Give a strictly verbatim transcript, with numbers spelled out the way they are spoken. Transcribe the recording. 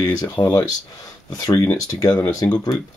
Is it highlights the three units together in a single group.